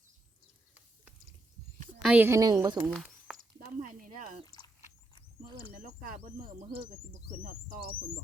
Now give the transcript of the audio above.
เอาอีกให้หนึ่งบ่สูงบ่ ดำให้นี่แล้ว มื้ออื่นนะโลกาเบิดมื้อมื้อฮื้อก็สิบ่ขึ้นฮอดตอพุ่นบ่